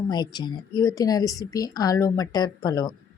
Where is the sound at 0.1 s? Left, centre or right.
Centre.